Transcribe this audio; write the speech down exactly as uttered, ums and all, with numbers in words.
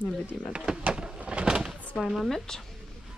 Nehmen wir die mit. Zweimal mit.